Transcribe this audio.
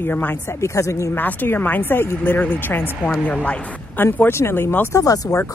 Your mindset, because when you master your mindset, you literally transform your life. Unfortunately, most of us work